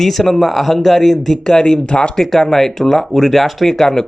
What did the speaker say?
സതീശനെന്ന അഹങ്കാരിയും ധിക്കാരിയും ധാർഷ്ട്യക്കാരനായിട്ടുള്ള ഒരു രാഷ്ട്രീയക്കാരനെ.